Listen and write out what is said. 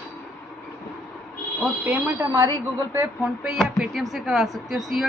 और पेमेंट हमारी गूगल पे, फोन पे या पेटीएम से करा सकते हो।